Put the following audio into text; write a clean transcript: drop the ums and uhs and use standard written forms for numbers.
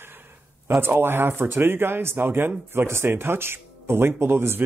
That's all I have for today, you guys. Now, again, if you'd like to stay in touch, the link below this video.